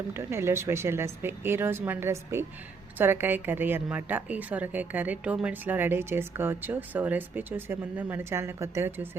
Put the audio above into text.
To Nellore special recipe. ఈరోజు మన recipe సొరకాయ కర్రీ అనమాట. ఈ సొరకాయ కర్రీ 2 మినిట్స్లో రెడీ చేసుకోవచ్చు. సో రెసిపీ చూసే ముందు మన ఛానల్ కొత్తగా చూసే